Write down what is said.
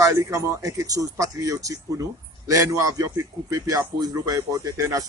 Li konman en keksoz patriyotik pour nou, ler nou avyon pe koupe, pe apoz lo erport enternasyonal.